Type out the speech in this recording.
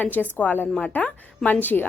చేసుకోవాలన్నమాట. మంచి.